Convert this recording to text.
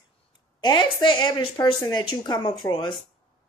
Ask the average person that you come across.